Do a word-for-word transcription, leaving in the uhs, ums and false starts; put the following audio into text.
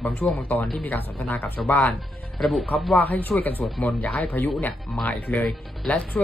บางช่วงบางตอนที่มีการสนทนากับชาวบ้าน ระบุครับว่าให้ช่วยกันสวดมนต์อย่าให้พายุเนี่ยมาอีกเลย และช่วย